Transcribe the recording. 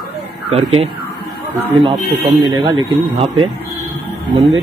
करके, मुस्लिम आपको कम मिलेगा, लेकिन यहाँ पे मंदिर।